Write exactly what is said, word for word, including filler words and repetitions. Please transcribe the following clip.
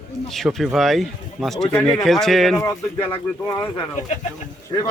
শফি ভাই মাছটিকে নিয়ে খেলছেন।